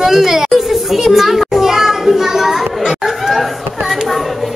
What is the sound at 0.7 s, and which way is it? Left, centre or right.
Children playing, centre.